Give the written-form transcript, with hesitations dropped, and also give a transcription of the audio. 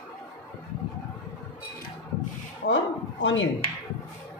और ऑनियन।